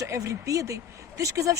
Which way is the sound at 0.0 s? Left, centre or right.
Right.